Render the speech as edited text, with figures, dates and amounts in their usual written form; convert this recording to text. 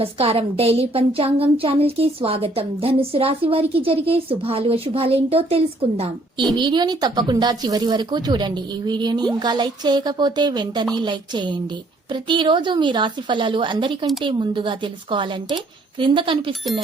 నమస్కారం. డైలీ పంచాంగం ఛానల్ కి స్వాగతం. ధనుసు రాశి వారికి జరిగే శుభాలు అశుభాలేంటో తెలుసుకుందాం. ఈ వీడియోని తప్పకుండా చివరి వరకు చూడండి. ఈ వీడియోని ఇంకా లైక్ చేయకపోతే వెంటనే లైక్ చేయండి. ప్రతిరోజు మీ రాశి ఫలాలు అందరికంటే ముందుగా తెలుసుకోవాలంటే క్రింద కనిపిస్తున్న